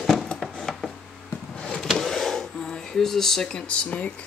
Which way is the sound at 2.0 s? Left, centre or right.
Centre.